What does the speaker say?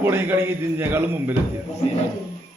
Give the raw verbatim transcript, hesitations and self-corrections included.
തുടങ്ങിക്കാണെങ്കിൽ ഇതിനേക്കാളും മുമ്പിലെത്തിയത്.